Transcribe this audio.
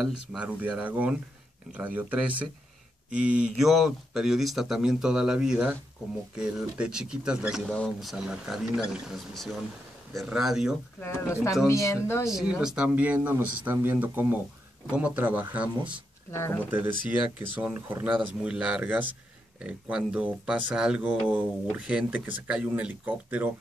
Maru de Aragón, en Radio 13, y yo, periodista también toda la vida, como que de chiquitas las llevábamos a la cabina de transmisión de radio. Claro, lo están viendo. Sí, lo están viendo, nos están viendo cómo trabajamos. Claro. Como te decía, que son jornadas muy largas. Cuando pasa algo urgente, que se cae un helicóptero.